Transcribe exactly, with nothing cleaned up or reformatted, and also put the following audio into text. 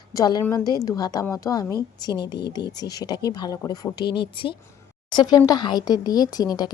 জলের মধ্যে দু হাতা মতো আমি চিনি দিয়ে দিয়েছি, সেটাকে ভালো করে ফুটিয়ে নিচ্ছি। গ্যাসের ফ্লেমটা হাইতে দিয়ে চিনিটাকে।